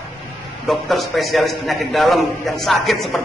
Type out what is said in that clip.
Dokter spesialis penyakit dalam yang sakit seperti